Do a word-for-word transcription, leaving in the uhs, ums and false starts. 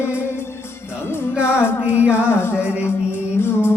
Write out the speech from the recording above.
ಸಂಗಾತಿಯಾದರೆ ನೀನು.